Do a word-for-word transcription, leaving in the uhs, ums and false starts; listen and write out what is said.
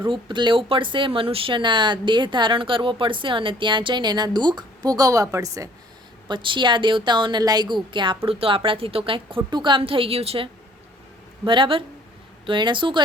રૂપ લેવું પડશે, મનુષ્યના દેહ ધારણ કરવો પડશે અને ત્યાં જઈને એના દુઃખ ભોગવવા પડશે. પછી આ દેવતાઓને લાગ્યું કે આપણું તો આપણાથી તો કંઈક ખોટું કામ થઈ ગયું છે, બરાબર? તો એણે શું કર્યું?